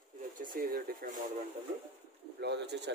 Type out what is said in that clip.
ఇది వచ్చేసి ఇది డిఫరెంట్ మోడల్ ఉంటుంది. బ్లౌజ్ వచ్చేసి.